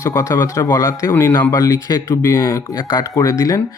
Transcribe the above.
কথাবার্তা বলাতে উনি নাম্বার লিখে একটু কাট করে দিলেন।